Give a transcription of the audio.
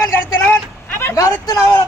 গাড়িতে নামেন, গাড়িতে নামেন।